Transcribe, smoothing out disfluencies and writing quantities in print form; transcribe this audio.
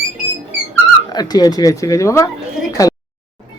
ঠিক আছে, ঠিক আছে, ঠিক আছে বাবা, খেলো।